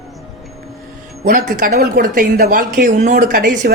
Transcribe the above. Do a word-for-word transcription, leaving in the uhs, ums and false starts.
உனக்கு கடவுள் கொடுத்த இந்த வாழ்க்கையை உன்னோடு கடைசி.